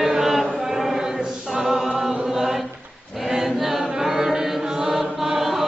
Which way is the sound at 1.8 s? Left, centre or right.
Centre.